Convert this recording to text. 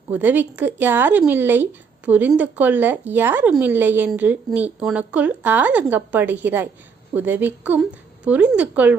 உதவிக்கு யாருமில்லை, புரிந்து கொள்ள யாருமில்லை என்று நீ உனக்குள் ஆதங்கப்படுகிறாய். உதவிக்கும் புரிந்து கொள்.